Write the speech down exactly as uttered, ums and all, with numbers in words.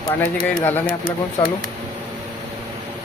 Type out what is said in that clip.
पाण्याची काही झालं नाही आपल्याकडून चालू.